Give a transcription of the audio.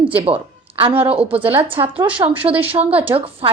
জেবর, আনোয়ারা উপজেলা ছাত্র সংসদের সংগঠক।